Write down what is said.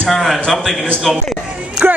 Times. I'm thinking it's gonna.